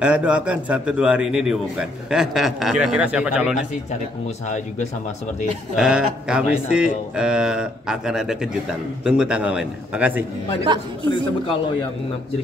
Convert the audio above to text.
Doakan 1-2 hari ini diumumkan. Kira-kira siapa calonnya? Pasti cari pengusaha juga sama seperti Kami sih akan ada kejutan. Tunggu tanggal mainnya. Makasih. Pak, ini kan sering disebut kalau yang jadi